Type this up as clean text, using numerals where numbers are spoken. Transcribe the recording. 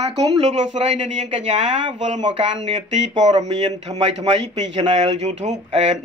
គមលោកលោកស្រីអ្នកនាងកញ្ញាវិលមកកាន់នាទីព័ត៌មានថ្មីថ្មីពី Channel YouTube។